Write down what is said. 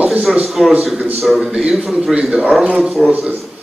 Officers course, you can serve in the infantry, in the armored forces.